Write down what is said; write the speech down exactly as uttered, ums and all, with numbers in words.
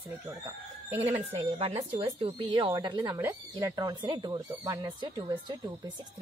ലേക്ക് കൊടുക്കാം. എങ്ങനെ മനസ്സിലായില്ലേ? One s two s two p ഈ ഓർഡറിൽ നമ്മൾ ഇലക്ട്രോൺസിന് ഇട്ട് കൊടുത്തു. One s two two s two two p six.